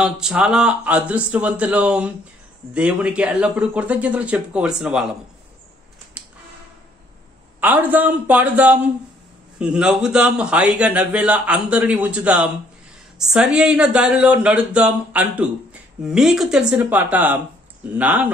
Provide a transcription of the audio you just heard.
చాలా అదృష్టవంతులం, దేవునికి ఎల్లప్పుడూ కృతజ్ఞతలు చెప్పుకోవలసిన వాళ్ళము. ఆడుదాం, పాడుదాం, నవ్వుదాం, హాయిగా నవ్వేలా అందరినీ ఉంచుదాం, సరి అయిన దారిలో నడుద్దాం అంటూ మీకు తెలిసిన పాట నా.